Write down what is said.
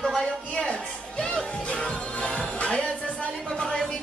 Kayo, kids. Ayan, sasali pa ba kayo?